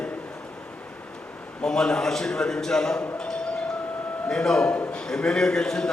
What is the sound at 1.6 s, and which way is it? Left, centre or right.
A man's voice, centre.